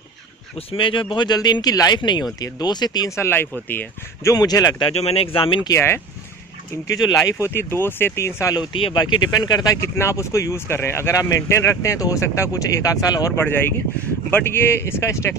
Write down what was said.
उसमें जो है बहुत जल्दी इनकी लाइफ नहीं होती है, 2 से 3 साल लाइफ होती है, जो मुझे लगता है, जो मैंने एग्जामिन किया है, इनकी जो लाइफ होती है 2 से 3 साल होती है। बाकी डिपेंड करता है कितना आप उसको यूज़ कर रहे हैं। अगर आप मेंटेन रखते हैं तो हो सकता है कुछ एक आध साल और बढ़ जाएगी, बट ये इसका स्ट्रक्चर।